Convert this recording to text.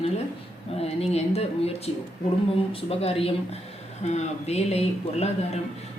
அதனால் நீங்கள் எந்த முயற்சி, குடும்பம், சுபகாரியம், வேலை, பொருளாதாரம்.